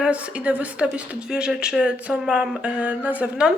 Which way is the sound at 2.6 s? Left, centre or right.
Right.